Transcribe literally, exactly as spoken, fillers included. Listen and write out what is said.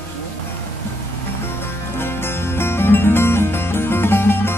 (no speech)